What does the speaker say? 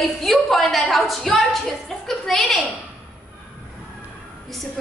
If you point that out, you're accused of complaining. You suppose